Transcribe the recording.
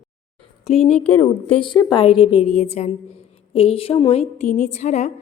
ক্লিনিকের উদ্দেশ্যে বাইরে বেরিয়ে যান। এই সময় তিনি ছাড়া।